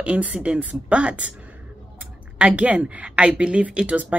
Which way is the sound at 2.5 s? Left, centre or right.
Right.